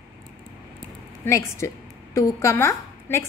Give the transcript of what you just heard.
Next 2 comma next.